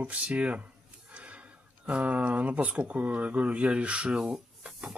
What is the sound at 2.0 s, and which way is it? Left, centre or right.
Speech, right.